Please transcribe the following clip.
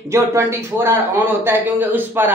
जो 24 our on होता है, क्योंकि उस पर।